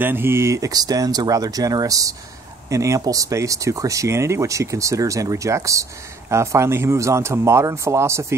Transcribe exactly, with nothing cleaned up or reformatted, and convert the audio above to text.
Then he extends a rather generous and ample space to Christianity, which he considers and rejects. Uh, finally, he moves on to modern philosophy.